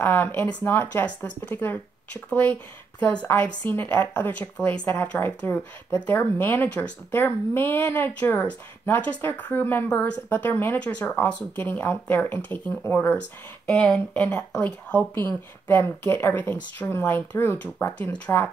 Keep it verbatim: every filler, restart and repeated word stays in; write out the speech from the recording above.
Um, and it's not just this particular Chick-fil-A, because I've seen it at other Chick-fil-A's that have drive-through, that their managers, their managers, not just their crew members, but their managers are also getting out there and taking orders and, and like helping them get everything streamlined through, directing the traffic.